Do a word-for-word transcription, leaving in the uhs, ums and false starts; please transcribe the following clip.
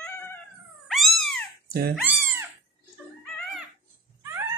Yeah.